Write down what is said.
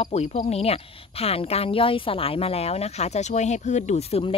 ปุ๋ยพวกนี้เนี่ยผ่านการย่อยสลายมาแล้วนะคะ จะช่วยให้พืชดูดซึมได้